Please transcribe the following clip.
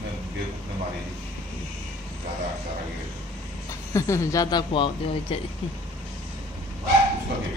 बेवकूफ ने मारी थी, ज्यादा सारा गिरे। ज्यादा खुआओ दे बेचारी। उसका।